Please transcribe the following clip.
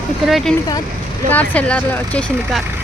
ఇక్కడ పెట్టింది car, car సెల్లార్లో వచ్చేసింది కార్.